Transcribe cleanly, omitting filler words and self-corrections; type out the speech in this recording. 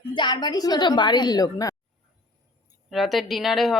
যার বাড়ি তুমি তো বাড়ির লোক না। রাতের ডিনারে।